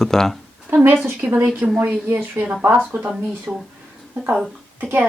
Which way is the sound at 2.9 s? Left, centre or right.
Right.